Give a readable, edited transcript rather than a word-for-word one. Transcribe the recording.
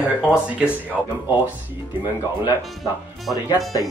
去屙屎嘅時候，咁屙屎點樣講呢？嗱，我哋一定。